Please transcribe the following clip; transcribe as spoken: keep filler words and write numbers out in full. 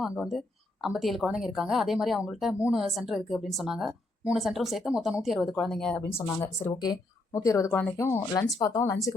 அங்கே வந்து ஐம்பத்தி ஏழு குழந்தைங்க இருக்காங்க. அதே மாதிரி அவங்கள்ட்ட மூணு சென்டர் இருக்குது அப்படின்னு சொன்னாங்க. மூணு சென்டரும் சேர்த்து மொத்தம் நூற்றி அறுபது குழந்தைங்க அப்படின்னு சொன்னாங்க. சரி ஓகே, நூற்றி அறுபது குழந்தைக்கும் லஞ்ச் பார்த்தோம். லஞ்சுக்கு.